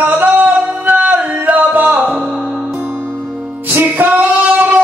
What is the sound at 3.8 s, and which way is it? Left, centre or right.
Singing, right.